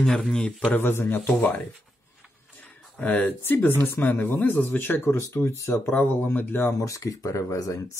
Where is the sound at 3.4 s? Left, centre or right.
Left.